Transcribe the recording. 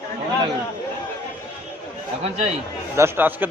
এখন চাই। জাস্ট আজকে।